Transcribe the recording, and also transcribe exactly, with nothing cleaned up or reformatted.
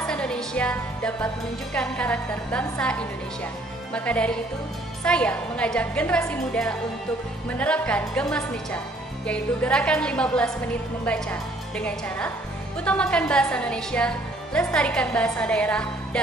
Indonesia dapat menunjukkan karakter bangsa Indonesia. Maka dari itu, saya mengajak generasi muda untuk menerapkan Gemas Nica, yaitu gerakan lima belas menit membaca dengan cara utamakan bahasa Indonesia, lestarikan bahasa daerah, dan